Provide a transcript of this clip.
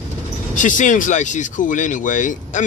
She seems like she's cool anyway.